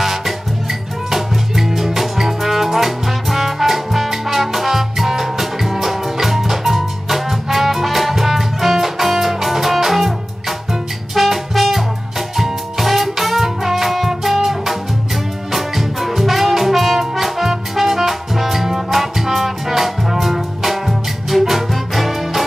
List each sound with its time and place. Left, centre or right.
0.0 s music: centre